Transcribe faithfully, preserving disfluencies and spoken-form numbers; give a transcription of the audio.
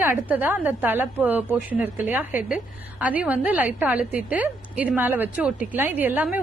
அடுத்ததா அந்த தலை போர்ஷன் இருக்கு இல்லையா, ஹெட், அதையும் வந்து லைட்டா அழுத்திட்டு இது மேல வச்சு ஒட்டிக்கலாம். இது எல்லாமே.